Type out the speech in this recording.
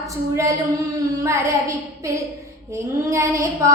ചുഴലും മരവിപ്പിൽ എങ്ങനെ.